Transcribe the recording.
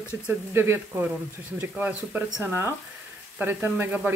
39 korun, což jsem říkala, je super cena. Tady ten mega balíček.